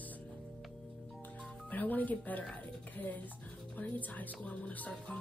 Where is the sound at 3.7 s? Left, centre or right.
Left.